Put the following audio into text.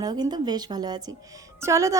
কিন্তু বেশ ভালো আছি। চলো।